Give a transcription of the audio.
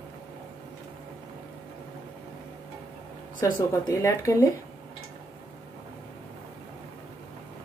सरसों का तेल ऐड कर ले।